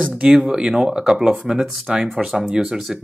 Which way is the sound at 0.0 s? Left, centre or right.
Right.